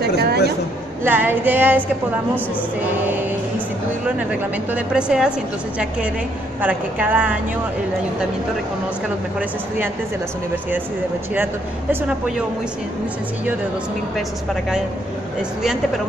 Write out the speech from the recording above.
Cada año. La idea es que podamos instituirlo en el reglamento de preseas y entonces ya quede para que cada año el ayuntamiento reconozca a los mejores estudiantes de las universidades y de bachillerato. Es un apoyo muy, muy sencillo de 2,000 pesos para cada estudiante, pero